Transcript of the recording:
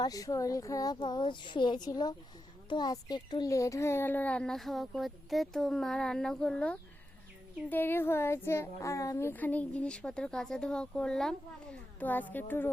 আর শরীর খারাপ, শুয়েছিল। তো আজকে একটু লেট হয়ে গেল রান্না খাওয়া করতে। তো মা রান্না করলো, দেরি হয়েছে। আর আমি খানিক জিনিসপত্র কাচা ধোয়া করলাম। তো আজকে একটু।